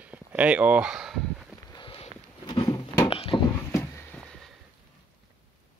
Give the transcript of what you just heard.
Ei oo.